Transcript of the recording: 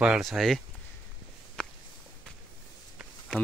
पहाड़ छ है।